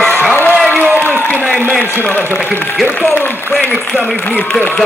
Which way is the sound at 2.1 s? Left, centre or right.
Left.